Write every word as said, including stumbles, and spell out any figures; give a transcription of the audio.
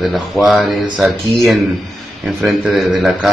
De la Juárez, aquí en, en frente de, de la casa.